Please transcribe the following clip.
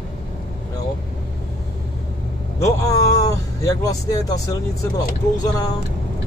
Jo. No a jak vlastně ta silnice byla uklouzaná,